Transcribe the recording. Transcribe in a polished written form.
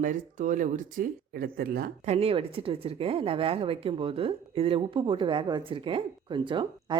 மாதிரி தோலை உரித்து எடுத்துடலாம். தண்ணியை வடிச்சிட்டு வச்சுருக்கேன். நான் வேக வைக்கும்போது இதில் உப்பு போட்டு வேக வச்சுருக்கேன். கொஞ்சம்.